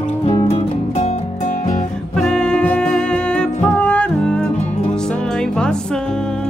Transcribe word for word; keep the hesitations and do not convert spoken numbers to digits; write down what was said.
Preparamos a invasão.